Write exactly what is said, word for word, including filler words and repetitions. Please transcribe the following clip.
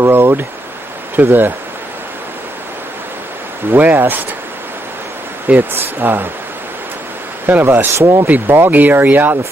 Road to the west. It's uh, kind of a swampy, boggy area out in